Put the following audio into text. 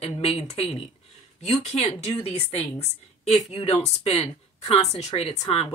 and maintaining. You can't do these things if you don't spend concentrated time.